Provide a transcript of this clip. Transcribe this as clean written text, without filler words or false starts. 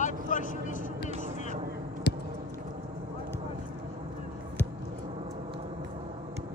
High pressure distribution here.